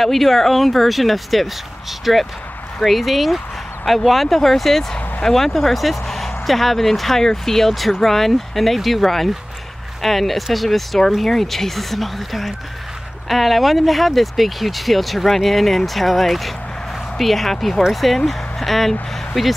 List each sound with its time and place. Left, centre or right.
0.0 s speech: centre